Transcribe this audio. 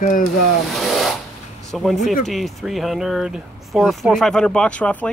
Because So 150, 300, 400, 500 bucks roughly.